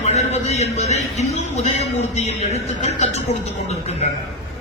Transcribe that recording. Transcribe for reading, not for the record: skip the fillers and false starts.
வளர்வது என்பதை இன்னும் உதயமூர்த்தியின் எழுத்துக்கள் கற்றுக் கொடுத்துக் கொண்டிருக்கின்றன.